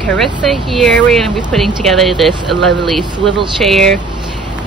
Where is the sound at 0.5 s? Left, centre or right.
Centre.